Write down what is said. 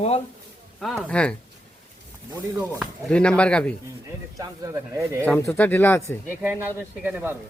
হ্যাঁ। হ্যাঁ। Body double. 2 number গাভী। এই যে চামচা দেখেন, এই যে। চামচা ঢিলা আছে। যেখানে নাড়বে সেখানে পারবে।